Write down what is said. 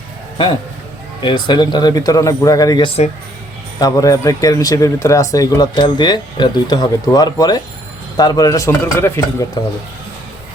হ্যাঁ, এই সিলিন্ডারের ভিতরে অনেক ঘোরাগাড়ি গেছে, তারপরে আপনার কেরেনশিপের ভিতরে আছে, এগুলো তেল দিয়ে এটা ধুইতে হবে। ধোয়ার পরে তারপরে এটা সুন্দর করে ফিটিং করতে হবে।